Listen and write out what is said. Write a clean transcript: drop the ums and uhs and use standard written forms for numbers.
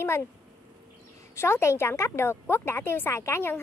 Minh. Số tiền trộm cắp được, Quốc đã tiêu xài cá nhân.